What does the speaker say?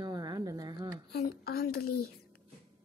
All around in there, huh? And on the leaf.